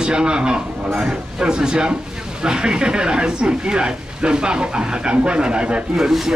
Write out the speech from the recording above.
箱啊吼，来20箱，来来4支来200块啊，同款啊来5支予你食。